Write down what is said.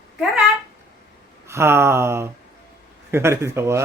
घरात. हा, अरे देवा.